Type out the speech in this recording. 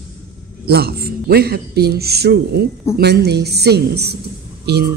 Love. We have been through many things in.